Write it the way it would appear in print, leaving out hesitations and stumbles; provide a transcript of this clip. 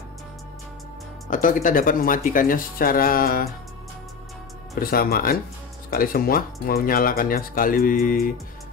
Atau kita dapat mematikannya secara bersamaan sekali semua, mau nyalakannya sekali.